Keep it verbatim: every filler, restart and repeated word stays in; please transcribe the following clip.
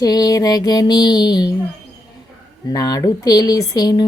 చేరగనే నాడు తెలిసెను.